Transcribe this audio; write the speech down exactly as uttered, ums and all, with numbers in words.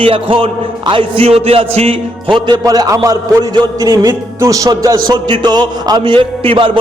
এখন আইসিইউতে আছি, হতে পারে আমার পরিজন তিনি মৃত্যুর শয্যায় সজ্জিত। আমি একটিবার।